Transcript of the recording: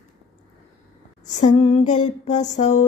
സങ്കൽപ്പ.